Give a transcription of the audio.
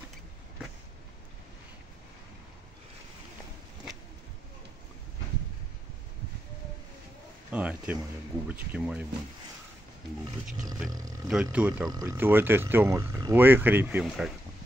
Ай, ты мои губочки мои, вон. Губочки ты. Да кто такой? Кто это что мы? Ой, хрипим как.